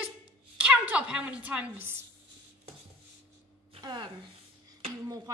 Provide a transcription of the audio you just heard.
Just count up how many times you multiply.